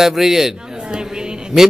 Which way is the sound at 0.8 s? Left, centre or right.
Right.